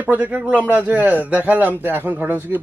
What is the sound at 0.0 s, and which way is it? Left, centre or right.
A man's voice, right.